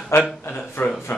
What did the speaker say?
And for